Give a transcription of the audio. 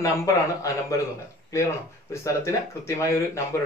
നമ്പറാണ് ആ നമ്പർ എന്ന് പറയുന്നത്. ക്ലിയർ ആണോ? ഒരു സ്ഥലത്തിന് കൃത്യമായ ഒരു നമ്പർ.